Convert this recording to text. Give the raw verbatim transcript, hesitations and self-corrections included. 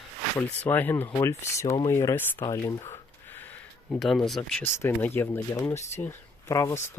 Volkswagen Golf сім рестайлінг. Дана запчастина є в наявності. Права сторона.